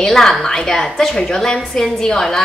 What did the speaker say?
幾難買嘅，即係除咗 Lambskin 之外啦。